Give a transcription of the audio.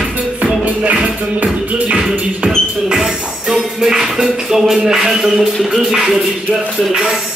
Sense going to heaven with the goody goodies dressed in white. Don't make sense going to heaven with the goody goodies dressed in white.